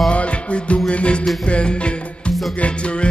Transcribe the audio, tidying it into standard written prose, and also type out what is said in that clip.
All we doing is defending, so get your